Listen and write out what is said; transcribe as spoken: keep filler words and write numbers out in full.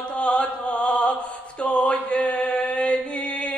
Ταυτογενή.